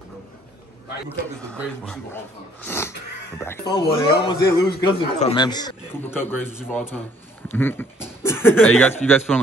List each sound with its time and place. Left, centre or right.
2.6 s a sound: centre
3.3 s a man's voice: centre
4.4 s a man's voice: left
4.8 s a man's voice: centre